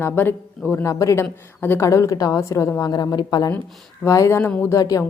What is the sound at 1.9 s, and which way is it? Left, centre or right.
Speech, left.